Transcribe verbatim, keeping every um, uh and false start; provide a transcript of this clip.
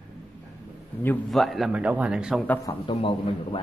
Như vậy là mình đã hoàn thành xong tác phẩm tô màu của mình rồi các bạn.